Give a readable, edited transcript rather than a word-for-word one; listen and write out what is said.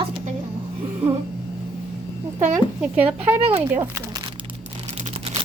5개 때리는 거. 일단은 이렇게 해서 800원이 되었어요.